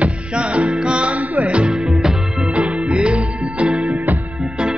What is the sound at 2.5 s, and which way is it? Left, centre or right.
Music, right.